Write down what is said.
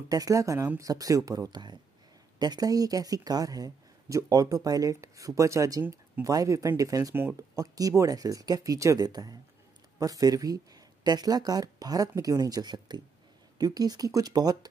Tesla का नाम सबसे ऊपर होता है। टेस्ला ही एक ऐसी कार है जो auto pilot, super charging, Y weapon defence mode और कीबोर्ड असिस्ट का फीचर देता है। पर फिर भी टेस्ला कार भारत में क्यों नहीं चल सकती? क्योंकि इसकी कुछ बहुत।